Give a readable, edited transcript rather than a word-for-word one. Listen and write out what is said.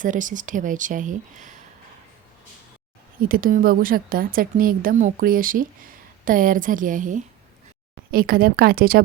अशीच ठेवायची आहे. इथे तुम्ही बघू शकता, चटणी एकदम मोकळी अशी तयार झाली आहे. एखाद्या काचेच्या.